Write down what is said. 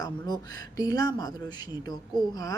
မလို့ဒီလမှာဆိုလို့ရှိရင်တော့ကိုဟာ